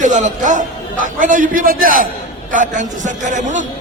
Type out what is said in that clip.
झालात का? दाखवा ना युपी मधल्या का त्यांचं सरकार आहे म्हणून.